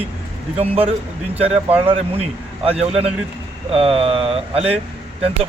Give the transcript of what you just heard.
दिगंबर दिनचर्या पाळणारे मुनी आज येवला नगरीत आले. त्यांचं.